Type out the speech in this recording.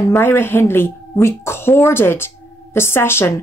Myra Hindley recorded the session.